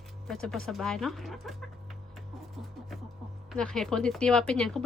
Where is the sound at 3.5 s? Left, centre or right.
Centre.